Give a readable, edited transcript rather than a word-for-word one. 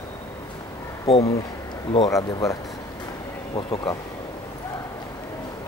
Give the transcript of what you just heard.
Pomul lor adevărat, portocal.